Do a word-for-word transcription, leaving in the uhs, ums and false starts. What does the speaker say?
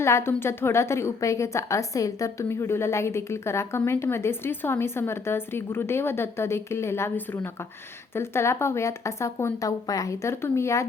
तुमच्या थोडा तरी उपयोगाचा असेल तर तुम्ही व्हिडिओला लाईक देखील करा. कमेंटमध्ये श्री स्वामी समर्थ, श्री गुरुदेव दत्त देखील लिहायला विसरू नका. तर चला पाहूयात असा कोणता उपाय आहे. तर तुम्ही या.